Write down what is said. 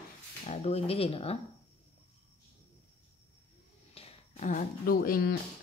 Doing cái gì nữa? Doing.